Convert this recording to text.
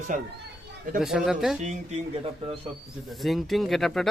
দেশাল জাতে? শিং টিং গেটআপ টেটআপ সব কিছু দেখেন। সিং টিং গেট।